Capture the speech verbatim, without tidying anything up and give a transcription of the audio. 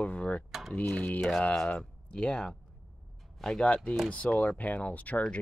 Over the, uh, yeah, I got these solar panels charging.